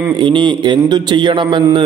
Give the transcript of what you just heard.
ഇനി എന്തു ചെയ്യണമെന്ന്.